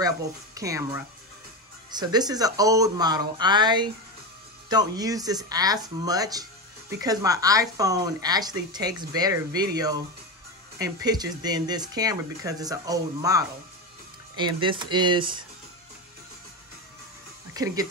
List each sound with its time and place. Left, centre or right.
0.6 s speech: centre
11.1 s speech: centre
17.6 s speech: centre